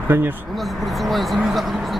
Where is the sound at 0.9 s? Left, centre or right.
Centre.